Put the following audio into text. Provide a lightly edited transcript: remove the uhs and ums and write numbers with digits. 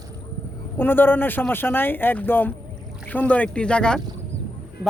কোনো ধরনের সমস্যা নাই, একদম সুন্দর একটি জায়গা।